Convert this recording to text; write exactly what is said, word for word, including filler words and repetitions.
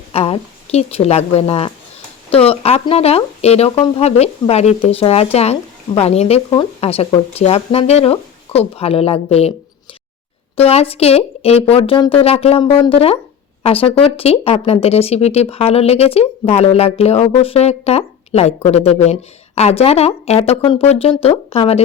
আর কিচ্ছু লাগবে না। তো আপনারাও এরকমভাবে বাড়িতে সয়া চাঙ্ক বানিয়ে দেখুন, আশা করছি আপনাদেরও খুব ভালো লাগবে। তো আজকে এই পর্যন্ত রাখলাম বন্ধুরা। আশা করছি আপনাদের রেসিপিটি ভালো লেগেছে। ভালো লাগলে অবশ্যই একটা লাইক করে দেবেন। আর যারা এতক্ষণ পর্যন্ত আমার